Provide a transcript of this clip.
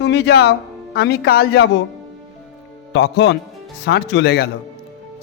তুমি যাও, আমি কাল যাব। তখন ষাঁড় চলে গেল।